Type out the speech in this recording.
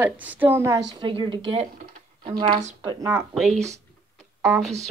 But still a nice figure to get. And last but not least, Officer.